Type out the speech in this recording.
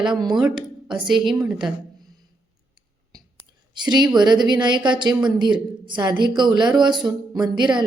मठ असेही म्हणतात. श्री वरदविनायकाचे मंदिर साधे कौलारू असून मंदिराला.